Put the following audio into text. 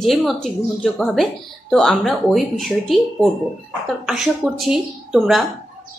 যে মতটি গ্রহণযোগ্য হবে তো আমরা ওই বিষয়টি পড়ব। তো আশা করছি তোমরা।